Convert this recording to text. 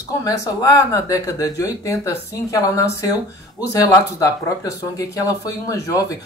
Começa lá na década de 80, assim que ela nasceu. Os relatos da própria Song é que ela foi uma jovem.